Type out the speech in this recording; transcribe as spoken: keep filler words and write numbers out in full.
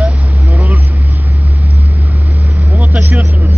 Yorulursunuz. Onu taşıyorsunuz.